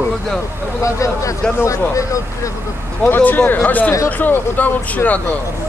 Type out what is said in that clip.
Гьашти тулу удавул чирадо.